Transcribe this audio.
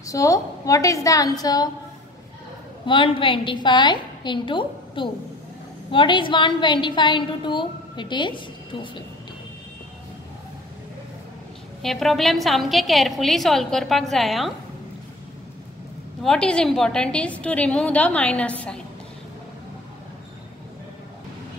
So what is the answer? 125 into 2. What is 125 into 2? It is 250. Hey problem सामके carefully solve करपाक जाय आं. What is important is to remove the minus sign.